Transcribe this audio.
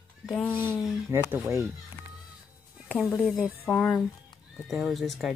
Dang. You have to wait. I can't believe they farm. What the hell is this guy?